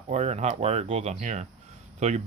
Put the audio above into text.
Wire and hot wire goes on here. So you